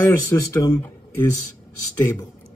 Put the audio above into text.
System is stable.